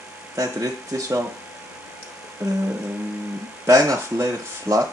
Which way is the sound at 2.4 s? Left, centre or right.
Right.